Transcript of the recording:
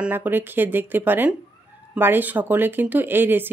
রান্না করে খেয়ে দেখতে পারেন। বাড়ির সকলে কিন্তু এই রেসিপি।